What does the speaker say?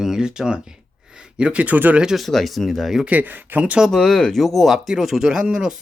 일정하게 이렇게 조절을 해줄 수가 있습니다. 이렇게 경첩을 요거 앞뒤로 조절함으로써.